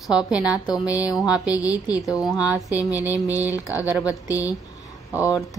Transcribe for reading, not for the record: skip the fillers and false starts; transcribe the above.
Shop है ना, तो मैं वहाँ पे गई थी। तो वहाँ से मैंने मिल्क, अगरबत्ती और।